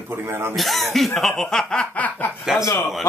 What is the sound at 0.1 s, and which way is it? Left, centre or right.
Speech, right.